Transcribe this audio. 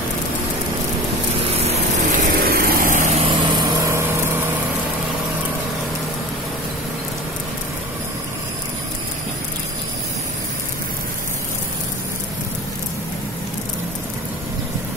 (no speech)